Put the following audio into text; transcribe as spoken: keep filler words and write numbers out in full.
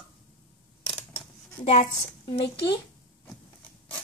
That's Mickey.